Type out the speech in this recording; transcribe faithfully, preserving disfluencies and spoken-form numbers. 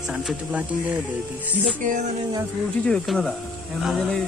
Sunset പ്ലാറ്റിന്റെ babies. ഇതൊക്കെ ഞാൻ സൂക്ഷിച്ചു വെക്കുന്നതാ. എന്ന് വെച്ചാല്.